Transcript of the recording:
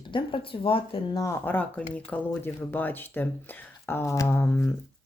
Будемо працювати на оракульній колоді, ви бачите,